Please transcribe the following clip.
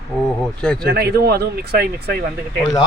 ஓஹோ, சரி சரி. இல்லைன்னா இதுவும் அதுவும் மிக்ஸ் ஆகி மிக்ஸ் ஆகி வந்துக்கிட்டே. இது.